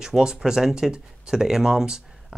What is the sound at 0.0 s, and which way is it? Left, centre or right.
Speech, centre.